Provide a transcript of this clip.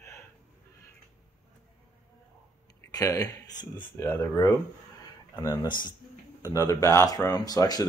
Okay, so this is the other room. And then this is another bathroom. So actually